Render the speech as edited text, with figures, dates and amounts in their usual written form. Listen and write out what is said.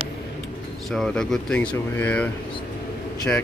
So the good things over here, check.